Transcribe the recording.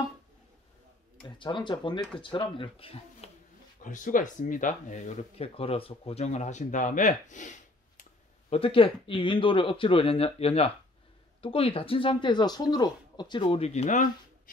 자동차 본네트처럼 이렇게 걸 수가 있습니다. 이렇게 걸어서 고정을 하신 다음에 어떻게 이 윈도우를 억지로 여냐, 뚜껑이 닫힌 상태에서 손으로 억지로 올리기는.